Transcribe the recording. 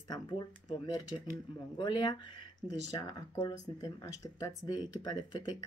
Istanbul vom merge în Mongolia. Deja acolo suntem așteptați de echipa de fete.